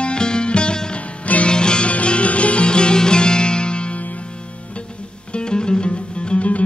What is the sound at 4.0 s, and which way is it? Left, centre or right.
Music, left.